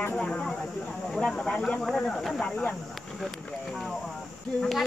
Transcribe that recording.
Orang daring, orang kan daring.